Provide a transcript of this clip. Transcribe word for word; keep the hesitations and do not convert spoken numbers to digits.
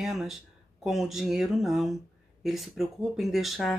Apenas com o dinheiro, não. Ele se preocupa em deixar.